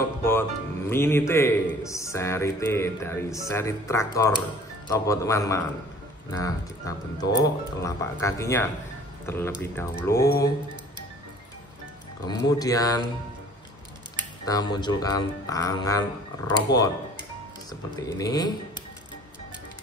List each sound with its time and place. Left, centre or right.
0.2 s a man's voice: centre
12.3 s a man's voice: centre
14.4 s a man's voice: centre
16.7 s speech: left
18.0 s a man's voice: centre